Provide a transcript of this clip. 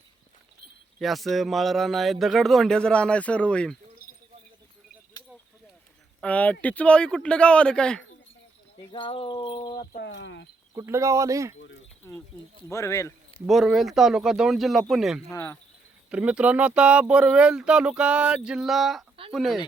हे असं माळ रान आहे, दगड धोंड्याचं रान आहे सर्व हे. टिचबावी कुठलं गाव आलं काय? ते गाव आता कुठलं गाव आले? बोरवेल. बोरवेल, तालुका दौंड, जिल्हा पुणे. हा. तर मित्रांनो, आता बोरवेल, तालुका जिल्हा पुणे.